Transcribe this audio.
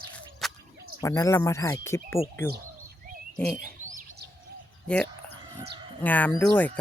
วันนั้นเรามาถ่ายคลิปปลูกอยู่ นี่ เยอะ งามด้วย